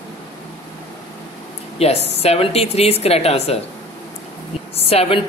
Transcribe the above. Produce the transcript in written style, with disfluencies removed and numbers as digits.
Yes, 73 is correct answer. 70.